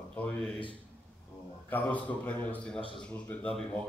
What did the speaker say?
Laboratorije i kadrovske opremljenosti naše službe da bi mogli.